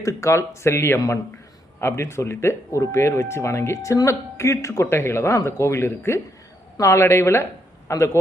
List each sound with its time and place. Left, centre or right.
0.0 s speech: left